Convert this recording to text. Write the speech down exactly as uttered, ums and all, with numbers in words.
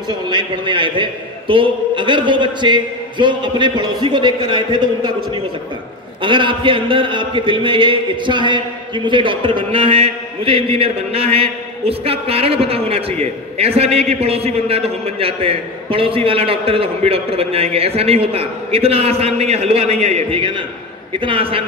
से ऑनलाइन पढ़ने आए थे। तो अगर वो बच्चे जो अपने पड़ोसी को देखकर आए थे तो उनका कुछ नहीं हो सकता। अगर आपके अंदर, आपके दिल में ये इच्छा है कि मुझे डॉक्टर बनना है, मुझे इंजीनियर बनना है, उसका कारण पता होना चाहिए। ऐसा नहीं कि पड़ोसी बनता है तो हम बन जाते हैं, पड़ोसी वाला डॉक्टर है तो हम भी डॉक्टर बन जाएंगे, ऐसा नहीं होता। इतना आसान नहीं है, हलवा नहीं है ये, ठीक है ना, इतना आसान।